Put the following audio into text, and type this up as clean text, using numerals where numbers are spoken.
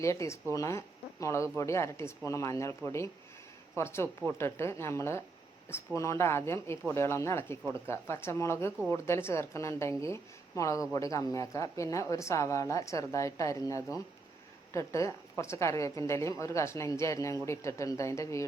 വലിയ ടീസ്പൂണ് മുളക് പൊടി, അര ടീസ്പൂണ് മഞ്ഞൾപ്പൊടി, കുറച്ച് ഉപ്പ് ഇട്ടിട്ട് നമ്മൾ സ്പൂൺ കൊണ്ട് ആദ്യം ഈ പൊടികളൊന്ന് ഇളക്കി കൊടുക്കുക. പച്ചമുളക് കൂടുതൽ ചേർക്കണുണ്ടെങ്കിൽ മുളക് പൊടി കമ്മിയാക്കുക. പിന്നെ ഒരു സവാള ചെറുതായിട്ട് അരിഞ്ഞതും ഇട്ടിട്ട് കുറച്ച് കറിവേപ്പിന്റെ ഇലയും ഒരു കഷ്ണം ഇഞ്ചി അരിഞ്ഞതും കൂടി ഇട്ടിട്ടുണ്ട്. അതിന്റെ.